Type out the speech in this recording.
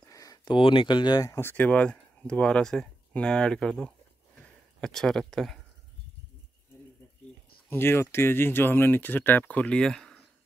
तो वो निकल जाए, उसके बाद दोबारा से नया ऐड कर दो, अच्छा रहता है। ये होती है जी जो हमने नीचे से टैप खोली है।